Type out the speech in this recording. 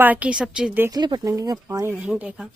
बाकी सब चीज़ देख ली, पर टंकी का पानी नहीं देखा।